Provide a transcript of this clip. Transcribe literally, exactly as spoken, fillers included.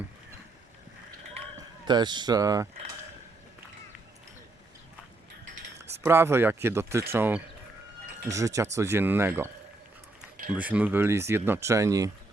Też e, sprawy, jakie dotyczą życia codziennego. Byśmy byli zjednoczeni.